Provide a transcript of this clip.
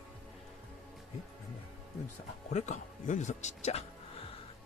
え、なんだ 43、あ、これか。43、ちっちゃ。